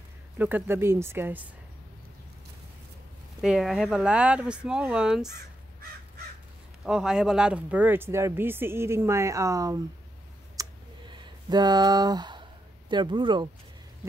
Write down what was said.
Look at the beans, guys. There, I have a lot of small ones. Oh, I have a lot of birds. They are busy eating my they're brutal.